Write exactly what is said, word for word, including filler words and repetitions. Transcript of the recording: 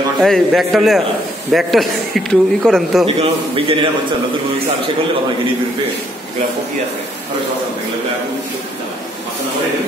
এই ব্যাগটা ব্যাগটা একটু ই করেন তো। বিজ্ঞানীরা বলছে নতুন কোনো কিছু আবিষ্কার করলে বাবা গিনি রূপে এগুলা প্রক্রিয়া আছে, এগুলো।